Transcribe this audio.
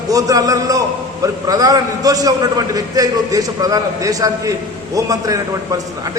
గోద్రా అల్లర్లో మరి ప్రధాన నిర్దోషిగా ఉన్నటువంటి వ్యక్తి ఈరోజు దేశానికి హోంమంత్రి అయినటువంటి పరిస్థితి. అంటే.